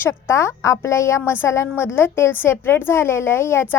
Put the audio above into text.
शकता आपल्या या मसाल्यांमधलं तेल सेपरेट झालेलं आहे. याचा.